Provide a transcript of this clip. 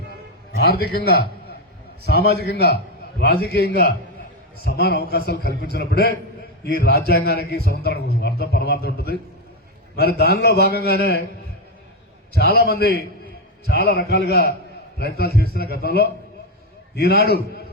ఆర్థికంగా, సామాజికంగా, రాజకీయంగా సమాన అవకాశాలు కల్పించినప్పుడే ఈ రాజ్యాంగానికి స్వతంత్రానికి అర్థం పరమార్థం ఉంటుంది. మరి దానిలో భాగంగానే చాలా మంది చాలా రకాలుగా ప్రయత్నాలు చేసిన గతంలో ఈనాడు.